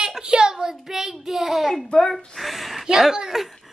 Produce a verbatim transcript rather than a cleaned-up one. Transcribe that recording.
He almost baked it. He burped. He almost.